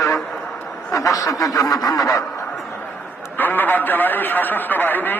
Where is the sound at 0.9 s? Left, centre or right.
Left.